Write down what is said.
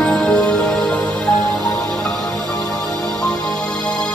(no speech)